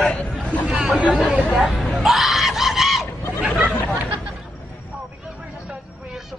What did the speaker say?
Oh, because we're just 23 years.